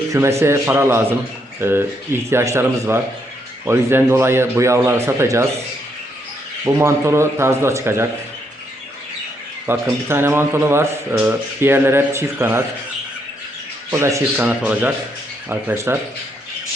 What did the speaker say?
Kümese para lazım. İhtiyaçlarımız var. O yüzden dolayı bu yavruları satacağız. Bu mantolu tarzda çıkacak. Bakın bir tane mantolu var. Diğerleri hep çift kanat. Bu da çift kanat olacak arkadaşlar.